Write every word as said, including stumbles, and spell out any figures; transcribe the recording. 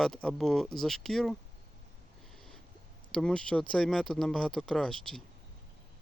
Або за шкіру, тому що цей метод набагато кращий.